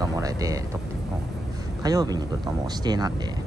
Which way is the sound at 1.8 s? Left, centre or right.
Centre.